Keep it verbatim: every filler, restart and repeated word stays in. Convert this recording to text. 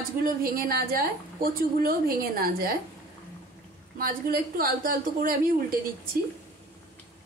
মাছগুলো ভেঙে না যায়, কচুগুলো ভেঙে না যায়। মাছগুলো একটু আলতো আলতো করে আমি উল্টে দিচ্ছি।